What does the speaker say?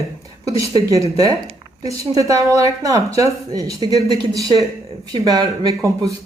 Bu diş de geride. Biz şimdi tedavi olarak ne yapacağız? İşte gerideki dişe fiber ve kompozit.